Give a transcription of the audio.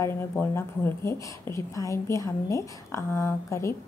बारे में बोलना भूल गई, रिफाइन भी हमने करीब।